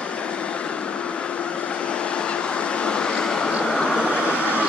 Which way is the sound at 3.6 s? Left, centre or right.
Left.